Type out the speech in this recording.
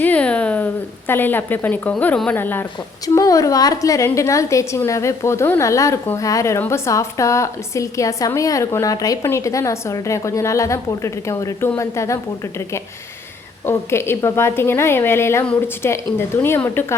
தலையில் அப்ளை பண்ணிக்கோங்க, ரொம்ப நல்லாயிருக்கும். சும்மா ஒரு வாரத்தில் 2 நாள் தேய்ச்சிங்கனாவே போதும், நல்லாயிருக்கும். ஹேர் ரொம்ப சாஃப்டாக சில்கியாக செமையாக இருக்கும். நான் ட்ரை பண்ணிட்டு தான் நான் சொல்கிறேன். கொஞ்ச நாளாக தான் போட்டுட்ருக்கேன், ஒரு 2 மந்த்தாக தான் போட்டுட்ருக்கேன். ஓகே, இப்போ பார்த்தீங்கன்னா என் வேலையெல்லாம் முடிச்சிட்டேன். இந்த துணியை மட்டும்.